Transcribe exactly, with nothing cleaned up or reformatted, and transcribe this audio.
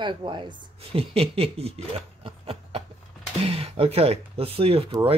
Both ways. Yeah. Okay, let's see if the